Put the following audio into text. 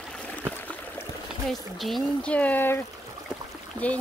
Here's Ginger.